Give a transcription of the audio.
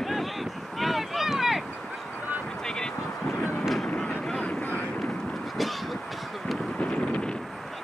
Forward! Take it in.